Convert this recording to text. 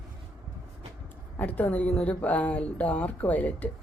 അടുത്ത് വന്നിരിക്കുന്ന ഒരു ഡാർക്ക് വയലറ്റ്.